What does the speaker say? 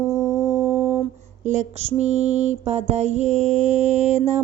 ഓം ലക്ഷ്മീപതയേ.